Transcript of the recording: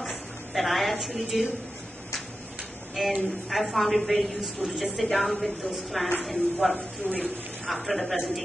That I actually do. And I found it very useful to just sit down with those clients and work through it after the presentation.